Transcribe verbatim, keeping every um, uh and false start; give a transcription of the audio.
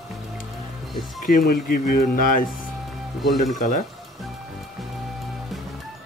This cream will give you a nice golden color.